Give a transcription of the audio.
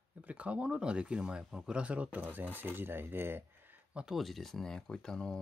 やっぱりカーボンロッドができる前はこのグラスロッドが全盛時代で、当時ですね、こういった